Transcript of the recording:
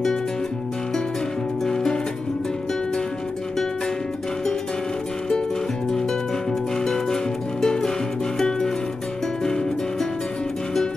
(no speech)